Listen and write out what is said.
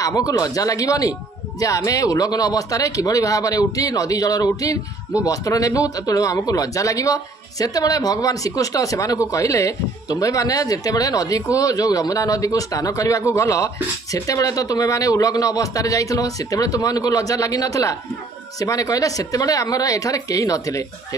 ଆମକୁ ଲଜ୍ଜା ଲାଗିବନି ଯେ ଆମେ ଉଲଗ୍ନ ଅବସ୍ଥାରେ କିଭଳି ଭାବରେ ଉଠି ନଦୀ ଜଳରୁ ଉଠି ମୁଁ ବସ୍ତ୍ର ନେବୁ, ତେଣୁ ଆମକୁ ଲଜ୍ଜା ଲାଗିବ। ସେତେବେଳେ ଭଗବାନ ଶ୍ରୀକୃଷ୍ଣ ସେମାନଙ୍କୁ କହିଲେ, ତୁମ୍ଭେମାନେ ଯେତେବେଳେ ନଦୀକୁ, ଯେଉଁ ଯମୁନା ନଦୀକୁ ସ୍ନାନ କରିବାକୁ ଗଲ, ସେତେବେଳେ ତ ତୁମେମାନେ ଉଲଗ୍ନ ଅବସ୍ଥାରେ ଯାଇଥିଲ, ସେତେବେଳେ ତୁମମାନଙ୍କୁ ଲଜ୍ଜା ଲାଗିନଥିଲା? ସେମାନେ କହିଲେ, ସେତେବେଳେ ଆମର ଏଠାରେ କେହି ନଥିଲେ।